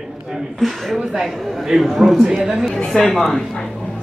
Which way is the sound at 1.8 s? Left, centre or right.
Centre.